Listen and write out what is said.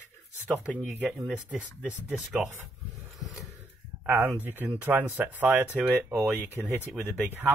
stopping you getting this disc off. And you can try and set fire to it, or you can hit it with a big hammer.